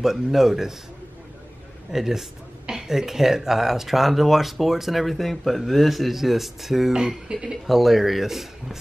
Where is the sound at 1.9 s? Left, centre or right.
Centre.